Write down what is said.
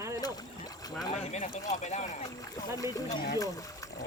เลยลูก มามา เห็นไหมนะต้นอ้อไปแล้วนะ มันมีชูชีพอยู่